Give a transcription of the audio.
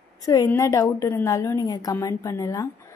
So என்ன doubt இருந்தாலும் நீங்கள் கமெண்ட் பண்ணலாம்.